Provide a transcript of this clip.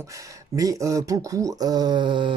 Mais pour le coup,